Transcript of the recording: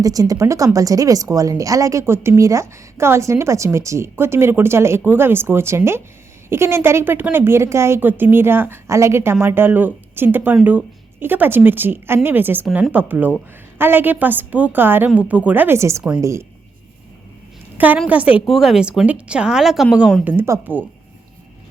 చింతపండు కంపల్సరీ వేసుకోవాలండి. అలాగే కొత్తిమీర, కావాల్సిన పచ్చిమిర్చి, కొత్తిమీర కూడా చాలా ఎక్కువగా వేసుకోవచ్చండి. ఇక నేను తరిగి పెట్టుకున్న బీరకాయ, కొత్తిమీర, అలాగే టమాటాలు, చింతపండు, ఇక పచ్చిమిర్చి అన్నీ వేసేసుకున్నాను పప్పులో. అలాగే పసుపు, కారం, ఉప్పు కూడా వేసేసుకోండి. కారం కాస్త ఎక్కువగా వేసుకోండి, చాలా కమ్మగా ఉంటుంది పప్పు.